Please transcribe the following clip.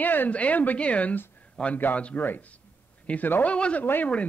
Ends and begins on God's grace. He said, oh, it wasn't labored in